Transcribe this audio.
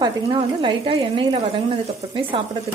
பார்த்திங்கன்னா வந்து லைட்டாக எண்ணெயில் வதங்கினதுக்கப்புறமே சாப்பிட்றதுக்கு.